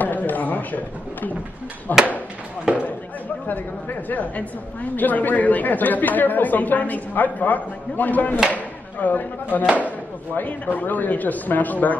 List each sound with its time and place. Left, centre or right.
0.0 s a sound: left
1.9 s speech: left
4.1 s speech: left